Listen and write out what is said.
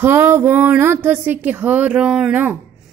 હવણ થશે કે હરણ?